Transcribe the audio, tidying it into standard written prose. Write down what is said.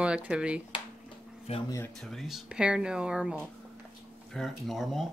Activity. Family activities? Paranormal. Paranormal?